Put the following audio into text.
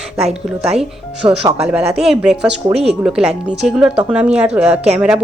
লাইটগুলো। তাই সকালবেলাতেই এই ব্রেকফাস্ট করেই এগুলোকে লাগিয়ে নিয়েছি। এগুলো তখন আমি আর ক্যামেরা।